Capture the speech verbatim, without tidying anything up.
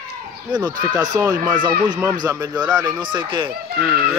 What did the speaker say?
Não é notificações, mas alguns mambos a melhorarem, não sei o quê. Hum.